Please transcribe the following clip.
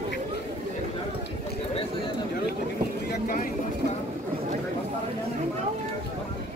Ya lo tenemos muy acá y no está.